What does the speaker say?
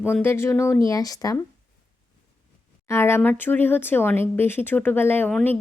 বোনদের জন্যও নিয়ে আসতাম। আর আমার চুড়ি হচ্ছে অনেক বেশি, ছোটোবেলায় অনেক।